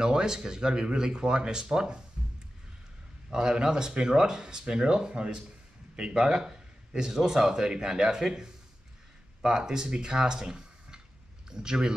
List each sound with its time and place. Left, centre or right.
0.0 s speech: centre
2.2 s a sound: right
3.3 s speech: centre